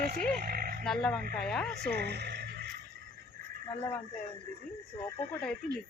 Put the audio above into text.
వచ్చేసి నల్ల వంకాయ. సో నల్ల వంకాయ ఉంది ఇది. సో ఒక్కొక్కటి అయితే.